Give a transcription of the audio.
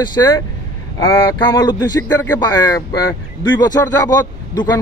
সে কামাল উদ্দিন শিকদারকে 2 বছর যাবৎ দোকান।